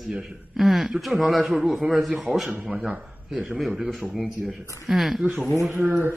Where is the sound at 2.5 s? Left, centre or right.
Right.